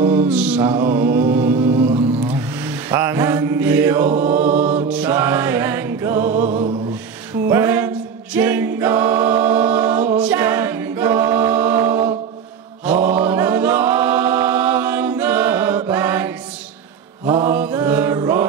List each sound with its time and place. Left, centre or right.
0.3 s mantra: centre
0.6 s mantra: centre
1.4 s a sound: centre
4.1 s a capella: right
4.4 s music: centre
6.2 s music: right
7.4 s choir: centre
12.8 s a capella: centre
17.3 s mantra: centre